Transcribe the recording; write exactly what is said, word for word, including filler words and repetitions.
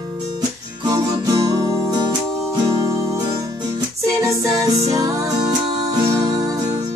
Como tú, sin esencia.